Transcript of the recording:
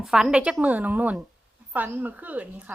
ฝันได้จักมื้อน้องนุ่น ฝันเมื่อคืนนี่ค่ะ